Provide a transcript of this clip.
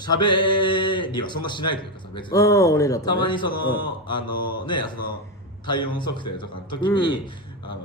喋りはそんなしないというかさ、別に。うん、俺らとね。たまにその、ね、その体温測定とかの時に、